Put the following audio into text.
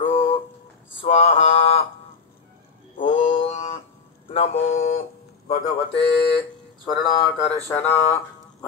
स्वाहा। ॐ नमो भगवते स्वर्णाकर्षण।